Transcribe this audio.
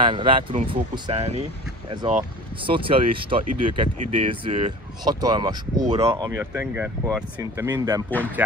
Rá tudunk fókuszálni, ez a szocialista időket idéző hatalmas óra, ami a tengerpart szinte minden pontján.